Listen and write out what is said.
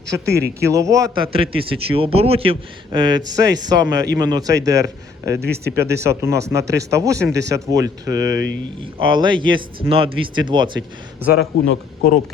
4 кВт, 3000 оборотів. Цей саме, іменно цей DR 250 у нас на 380 вольт, але є на 220 за рахунок коробки.